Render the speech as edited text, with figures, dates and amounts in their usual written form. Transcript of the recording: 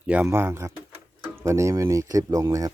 ยามว่างครับ วันนี้ไม่มีคลิปลงเลยครับ